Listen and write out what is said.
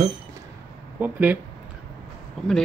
1 minute. 1 minute.